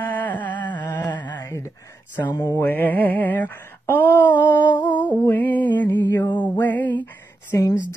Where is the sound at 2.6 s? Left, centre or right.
Left.